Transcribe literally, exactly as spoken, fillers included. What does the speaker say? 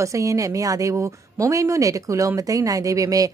စာရင်းနဲ့မရသေးဘူး။မိုးမိတ်မြို့နယ်တစ်ခုလုံးမသိမ်းနိုင်သေးပေမဲ့